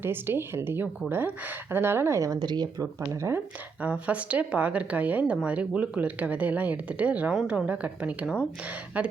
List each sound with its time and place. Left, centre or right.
0.0 s speech: right
2.4 s speech: right
3.0 s speech: right
3.8 s speech: centre